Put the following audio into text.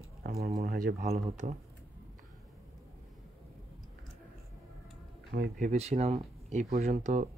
আমার মনে হয় যে ভালো হতো। আমি ভেবেছিলাম এই পর্যন্ত।